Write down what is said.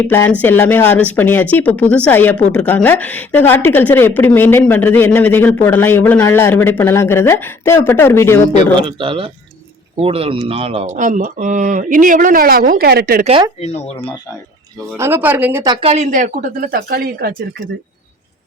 Plans எல்லாமே harvest பண்ணியாச்சு. இப்போ புதுசாக ஐயா போட்டிருக்காங்க. இந்த ஹார்டிகல்ச்சரை எப்படி மெயின்டைன் பண்ணுறது, என்ன விதைகள் போடலாம், எவ்வளோ நாளில் அறுவடை பண்ணலாங்கிறத தேவைப்பட்ட ஒரு வீடியோவை போடுறோம். வரத்தால கூடுதல் நாள் ஆகும். ஆமாம், இன்னும் எவ்வளோ நாள் ஆகும் கேரட் எடுக்க? இன்னும் ஒரு மாதம் ஆகிடும். அங்கே பாருங்க, இங்கே தக்காளி, இந்த கூட்டத்தில் தக்காளி காய்ச்சிருக்குது.